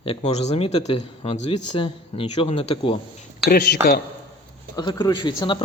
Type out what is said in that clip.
Як можна замітити, от звідси нічого не текло. Кришечка закручується на.